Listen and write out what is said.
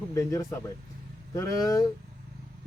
खूप डेंजरस साप आहे. तर.